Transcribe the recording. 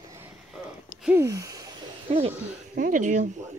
Look at you.